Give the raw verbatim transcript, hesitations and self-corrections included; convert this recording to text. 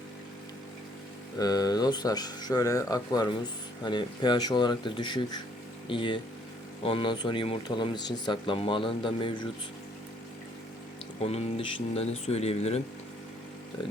Ee, dostlar şöyle akvaryumumuz hani P H olarak da düşük, iyi. Ondan sonra yumurtalarımız için saklanma alanı da mevcut. Onun dışında ne söyleyebilirim?